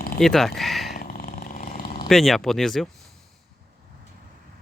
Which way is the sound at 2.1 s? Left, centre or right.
Centre.